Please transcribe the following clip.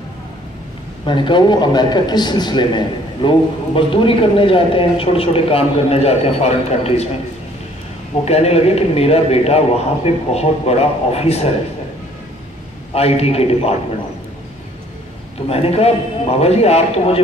मैंने कहा वो अमेरिका किस सिलसिले में है? लोग मजदूरी करने जाते हैं, छोटे छोटे काम करने जाते हैं फॉरेन कंट्रीज में। वो कहने लगे कि मेरा बेटा वहाँ पे बहुत बड़ा ऑफिसर है IT के डिपार्टमेंट में। तो मैंने कहा बाबा जी आप तो मुझे।